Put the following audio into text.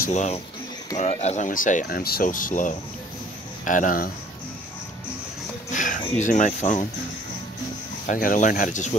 Slow, or as I'm going to say, I'm so slow at using my phone. I got to learn how to just whip.